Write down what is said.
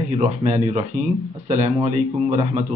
Rahmanir Rahim. Assalamu alaikum wa.